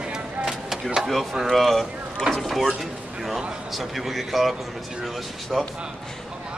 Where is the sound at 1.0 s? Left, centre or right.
Centre.